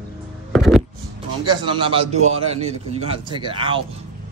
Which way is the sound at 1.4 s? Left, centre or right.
Centre.